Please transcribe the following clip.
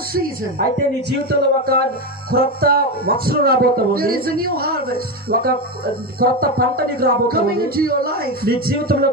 Season. అయితే నీ జీవితంలో ఒక క్రొత్త వత్సరం రాబోతా ఉంది. There is a new harvest ఒక క్రొత్త పంట నీకు రాబోతా ఉంది. coming into your life. నీ జీవితంలో.